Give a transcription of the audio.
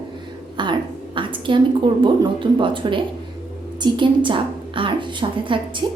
আর আজকে আমি করব নতুন বছরে চিকেন চাপ, আর সাথে থাকছে।